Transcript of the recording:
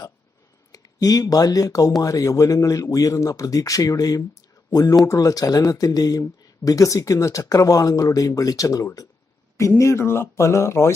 ഈ ബാല്യ കൗമാര യൗവനങ്ങളിൽ ഉയരുന്ന പ്രതീക്ഷയുടെയും മുന്നോട്ടുള്ള ചലനത്തിന്റെയും വികസിക്കുന്ന ചക്രവാളങ്ങളുടെയും വെളിച്ചങ്ങളുണ്ട്. പിന്നീടുള്ള പല റോയ്.